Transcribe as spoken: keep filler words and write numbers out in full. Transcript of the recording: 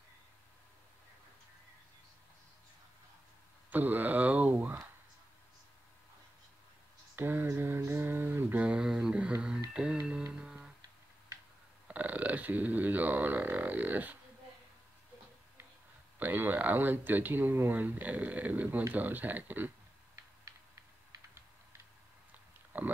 Bro. Dun, dun, dun, dun, dun, dun, dun. Uh, let's see who's on, I guess. But anyway, I went thirteen and one. Everyone thought I was hacking. I'm